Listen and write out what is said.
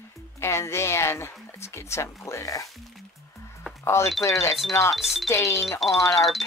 And then let's get some glitter. All the glitter that's not staying on our